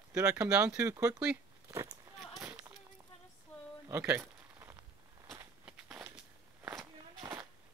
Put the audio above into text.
Did I come down too quickly? No, I'm just moving kind of slow. And Okay. You know, I'm not.